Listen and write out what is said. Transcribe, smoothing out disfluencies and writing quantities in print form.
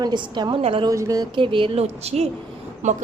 Stem నెల రోజులకే వేర్లు వచ్చి మొక్క.